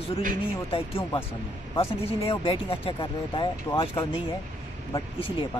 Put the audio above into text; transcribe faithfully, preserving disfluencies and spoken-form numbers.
ज़रूरी नहीं होता है क्यों पसंद है। पसंद इसीलिए वो बैटिंग अच्छा कर रहता है, तो आजकल नहीं है, बट इसीलिए।